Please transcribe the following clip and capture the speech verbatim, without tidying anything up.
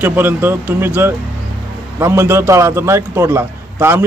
तारखेपर्यंत तुम्ही जर राम मंदिराचा टाळा जर नाही तोडला तर आम्ही.